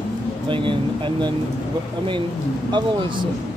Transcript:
Thing, and then, but, I mean, I've always.